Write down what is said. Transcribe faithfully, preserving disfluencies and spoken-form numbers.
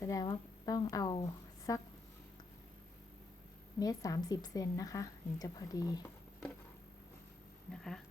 สดงว่าต้องเอาสัก เมตรสามสิบเซนนะคะถึงจะพอดี นะคะ